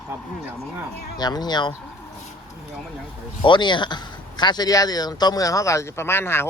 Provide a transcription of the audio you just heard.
ครับ มันหญ้ามันงาม หญ้ามันเหี่ยว มันเหี่ยวมันหยังไป โอ้ นี่ฮะ ค่าเฉลี่ยต่อมื้อเขาก็ประมาณ 500-600